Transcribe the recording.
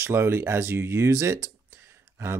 Slowly as you use it.